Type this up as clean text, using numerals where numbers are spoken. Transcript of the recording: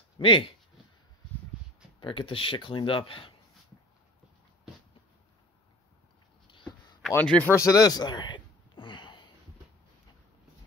Me. Better get this shit cleaned up. Laundry first it is. All right.